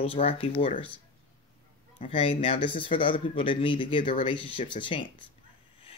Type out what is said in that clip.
Those rocky waters. Okay, now this is for the other people that need to give their relationships a chance.